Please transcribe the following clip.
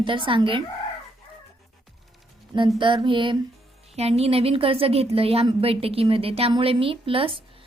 नंतर सांगेन. नंतर हे यांनी नवीन कर्ज घेतलं या बैठकीमध्ये, त्यामुळे मी प्लस.